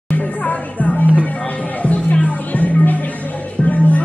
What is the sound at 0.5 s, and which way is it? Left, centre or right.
Music, left.